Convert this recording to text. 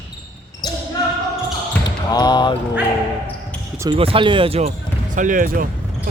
아이고. 그쵸, 이거 살려야죠. 살려야죠.